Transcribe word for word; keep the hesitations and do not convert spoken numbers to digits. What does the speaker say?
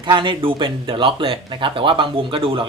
ข้างนี่ดูเป็น The Rock เลยนะครับ แต่ว่าบางมุมก็ดูห